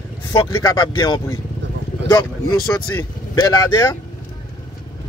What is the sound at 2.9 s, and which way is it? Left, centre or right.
Speech, centre.